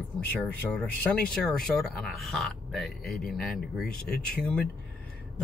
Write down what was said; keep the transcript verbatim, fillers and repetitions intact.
From Sarasota, sunny Sarasota on a hot day, eighty-nine degrees. It's humid.